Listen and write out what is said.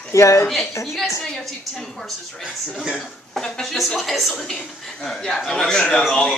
Yeah. Yeah, you guys know you have to eat 10 courses, right? So choose wisely. All right. Yeah. We're gonna down all.